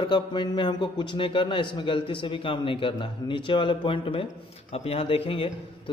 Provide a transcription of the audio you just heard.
का पॉइंट में हमको कुछ नहीं करना, इसमें गलती से भी काम नहीं करना। नीचे वाले पॉइंट में आप यहाँ देखेंगे तो।